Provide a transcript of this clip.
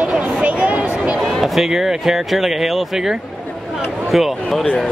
Like a figure or something. A figure, a character, like a Halo figure? Cool. Oh dear.